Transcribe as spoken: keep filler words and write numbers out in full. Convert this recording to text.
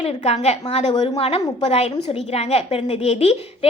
இருக்காங்க. மாத வருமானம் முப்பதாயிரம் சொல்லிக்கிறாங்க. பிறந்த தேதி.